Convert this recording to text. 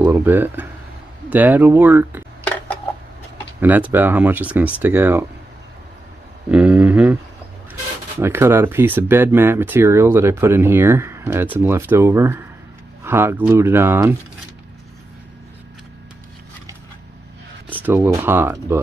A little bit. That'll work. And that's about how much it's going to stick out. I cut out a piece of bed mat material that I put in here. I had some left over. Hot glued it on. It's still a little hot, but.